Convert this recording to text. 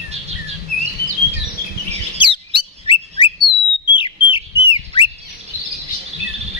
(no speech)